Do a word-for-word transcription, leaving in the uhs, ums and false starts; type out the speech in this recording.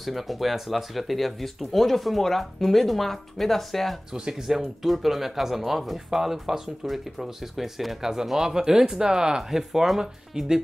Você me acompanhasse lá, você já teria visto onde eu fui morar, no meio do mato, no meio da serra. Se você quiser um tour pela minha casa nova, me fala, eu faço um tour aqui pra vocês conhecerem a casa nova, antes da reforma e depois.